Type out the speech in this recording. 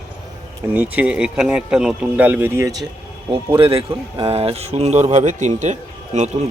নিচে এখানে একটা নতুন ডাল বেরিয়েছে। ওপরে দেখুন সুন্দরভাবে তিনটে নতুন।